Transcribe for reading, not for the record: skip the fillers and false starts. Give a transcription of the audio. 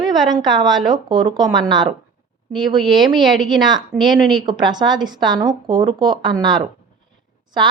వరం కావాలో కోరుకోమన్నారు. నీవు ఏమి అడిగినా నేను నీకు ప్రసాదిస్తాను, కోరుకో అన్నారు.